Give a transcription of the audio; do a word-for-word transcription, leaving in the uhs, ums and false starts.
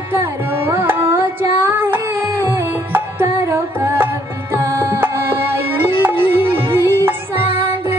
करो चाहे करो कविताई। सांग।